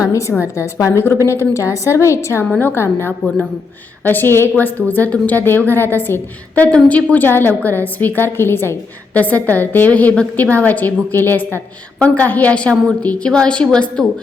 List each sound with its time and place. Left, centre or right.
0.0 s a woman's voice: left
6.6 s a woman's voice: centre